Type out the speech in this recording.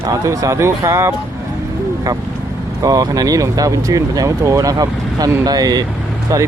สาธุสาธุครับ ครับ ก็ขณะนี้หลวงตาบุญชื่นปัญญาวุโธนะครับ ท่านได้สาธิ